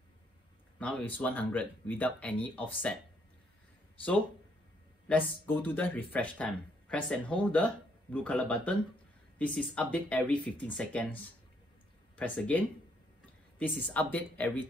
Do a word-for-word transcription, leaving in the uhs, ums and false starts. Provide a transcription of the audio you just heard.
Now it's one hundred without any offset. So let's go to the refresh time. Press and hold the blue color button. This is update every fifteen seconds. Press again. This is update every